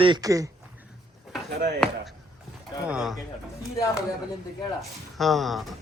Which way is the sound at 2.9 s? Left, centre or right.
Centre.